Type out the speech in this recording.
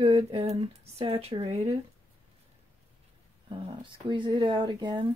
Good and saturated. Squeeze it out again.